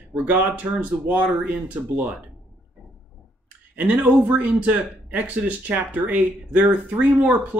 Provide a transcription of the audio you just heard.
where God turns the water into blood. And then over into Exodus chapter 8, there are three more